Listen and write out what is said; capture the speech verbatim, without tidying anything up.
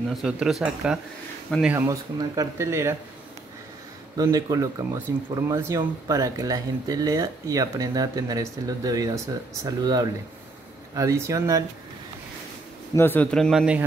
Nosotros acá manejamos una cartelera donde colocamos información para que la gente lea y aprenda a tener estilos de vida saludable. Adicional, nosotros manejamos.